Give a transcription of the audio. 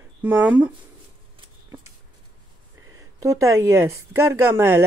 Mam. Tutaj jest Gargamel.